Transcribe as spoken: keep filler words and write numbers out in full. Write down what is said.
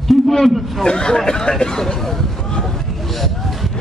Keep going.